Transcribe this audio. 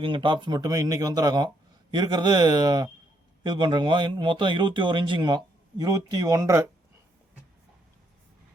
Tops மட்டுமே இன்றைக்கி வந்த ரகம் இருக்கிறது. இது பண்ணுறங்கம்மா. மொத்தம் 21 இன்ச்சுங்கம்மா, 21.5.